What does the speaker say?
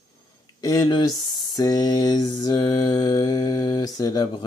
Et le 16, c'est la